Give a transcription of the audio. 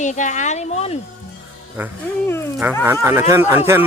นี่ก็อานิมนต์ อ่ะ อัญเชิญ อัญเชิญ